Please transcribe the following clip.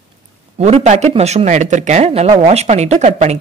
ஒரு packet mushroom நான் எடுத்திருக்கேன். நல்லா வாஷ் பண்ணிட்டு கட் பண்ணி.